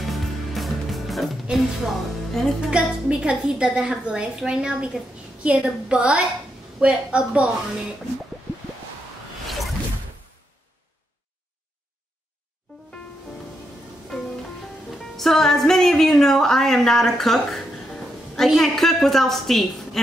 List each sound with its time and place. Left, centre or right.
0.0 s music: centre
2.3 s speech: centre
2.7 s a woman's voice: centre
15.1 s a woman's voice: centre